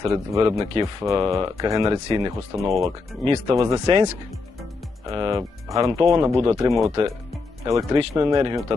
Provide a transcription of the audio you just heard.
Серед виробників когенераційних установок. Місто Вознесенськ гарантовано буде отримувати електричну енергію та